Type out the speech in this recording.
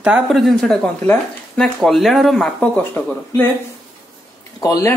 ତାପରେ ଜିନିଷଟା କଣ ଥିଲା ନା କଲ୍ୟାଣର ମାପ କଷ୍ଟକର। ହେଲେ କଲ୍ୟାଣ।